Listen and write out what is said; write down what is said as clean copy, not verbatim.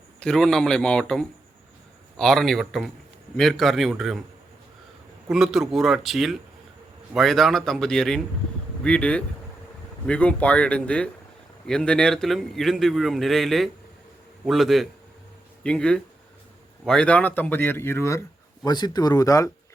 திருவண்ணாமலை மாவட்டம் ஆரணி வட்டம் மேற்காரணி ஒன்றியம் குன்னத்தூர் ஊராட்சியில் வயதான தம்பதியரின் வீடு மிகவும் பாழடைந்து எந்த நேரத்திலும் இடிந்து விழும் நிலையிலே உள்ளது. இங்கு வயதான தம்பதியர் இருவர் வசித்து வருவதால்.